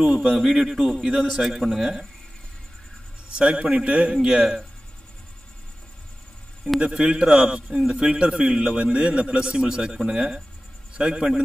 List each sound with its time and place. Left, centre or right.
0.0 s a man's voice: centre
3.3 s a man's voice: right
6.8 s a man's voice: centre